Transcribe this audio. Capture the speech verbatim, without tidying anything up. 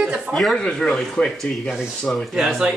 Yours was really quick too. You got to slow it down. Yeah, it's like.